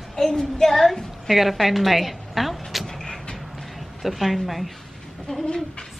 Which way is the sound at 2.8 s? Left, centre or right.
Centre.